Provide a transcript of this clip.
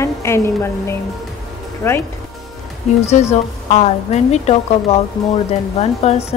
And animal name, right? Uses of our. When we talk about more than one person.